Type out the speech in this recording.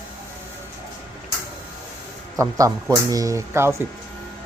ต่ำๆควรมี 90